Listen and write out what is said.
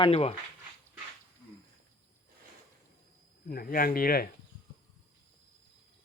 านอยู่บ่ น่ะอย่างดีเลย